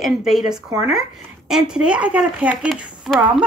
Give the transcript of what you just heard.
and Vayda's Corner. And today I got a package from